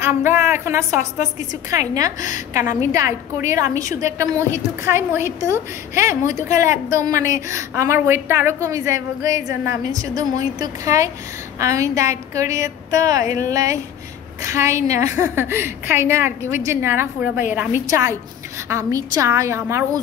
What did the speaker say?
আমরা এখন আর sauce toss কিছু খাই না, কারণ আমি ডায়েট করি। আর আমি শুধু একটা মহিতু খাই, মহিতু, হ্যাঁ মহিতু খেলে একদম মানে আমার ওয়েটটা আরও কমে যায় গো, এই জন্য আমি শুধু মহিতু খাই। আমি ডায়েট করি তো এলাই খাই না, খাই না আর কি, বুঝছেন না। ফুরা ভাইয়ের আমি চাই আমার।